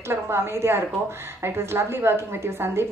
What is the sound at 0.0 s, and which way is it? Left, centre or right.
A woman's voice, right.